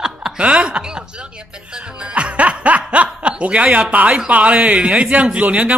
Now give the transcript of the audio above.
啊？因为我知道你的本分了吗？我给阿雅打一巴嘞，你还这样子哦？你要干？